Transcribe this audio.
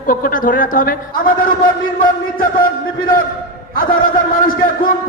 ঐক্যটা ধরে রাখতে হবে। আমাদের উপর নির্মম নির্যাতন, নিপীড়ন, হাজার হাজার মানুষকে খুন।